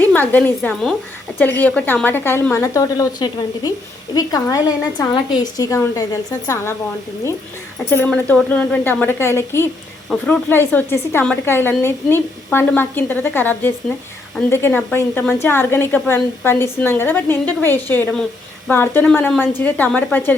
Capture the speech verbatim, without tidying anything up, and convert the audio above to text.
మగ్గనిద్దాము. యాక్చువల్గా ఈ యొక్క టమాటా కాయలు మన తోటలో వచ్చినటువంటివి. ఇవి కాయలైనా చాలా టేస్టీగా ఉంటాయి తెలుసా, చాలా బాగుంటుంది. యాక్చువల్గా మన తోటలో ఉన్నటువంటి టమాటా కాయలకి ఫ్రూట్ ఫ్లైస్ వచ్చేసి టమాటా కాయలన్నింటినీ పండు మక్కిన తర్వాత ఖరాబ్ చేస్తున్నాయి. అందుకని అబ్బాయి ఇంత మంచి ఆర్గానిక్గా పండిస్తున్నాం కదా, వాటిని ఎందుకు వేస్ట్ చేయడము, వాటితోనే మనం మంచిగా టమాటా పచ్చడి.